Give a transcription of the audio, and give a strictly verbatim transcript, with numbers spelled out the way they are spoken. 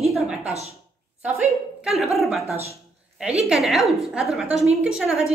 نيت ربعطاش صافي، كنعبر ربعطاش عليه كنعاود هاد ربعطاش ما يمكنش أنا غادي.